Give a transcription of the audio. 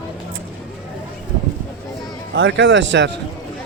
Arkadaşlar.